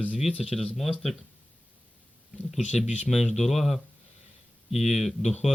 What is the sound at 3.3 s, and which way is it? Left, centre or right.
Speech, centre.